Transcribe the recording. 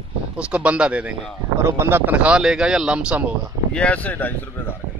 उसको बंदा दे देंगे। हाँ। और वो बंदा तनख्वाह लेगा या लमसम होगा? ये ऐसे 250 रुपये।